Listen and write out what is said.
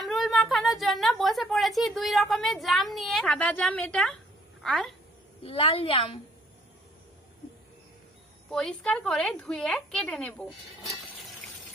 জামরুল মাখানোর জন্য বসে পড়েছি দুই রকমের জাম নিয়ে, সাদা জাম এটা আর লাল জাম। পরিষ্কার করে ধুয়ে কেটে নেব।